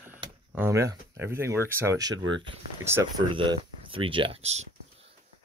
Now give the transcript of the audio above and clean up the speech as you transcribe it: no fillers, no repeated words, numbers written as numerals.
Yeah, everything works how it should work, except for the three jacks.